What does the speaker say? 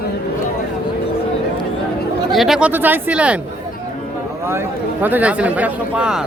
এটা কত চাইছিলেন? কত চাইছিলেন ভাই? 105।